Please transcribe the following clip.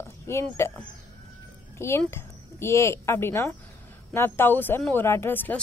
Int ஏ அப்படின்னா நான் 1000 ஒரு அட்ரஸில்.